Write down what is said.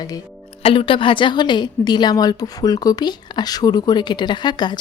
আলুটা ভাজা হলে দিলাম অল্প ফুলকপি আর সরু করে কেটে রাখা গাজর।